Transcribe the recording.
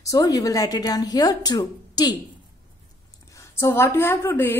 So you will write it down here true, T. So what you have to do